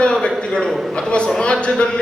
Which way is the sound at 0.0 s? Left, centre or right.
Centre.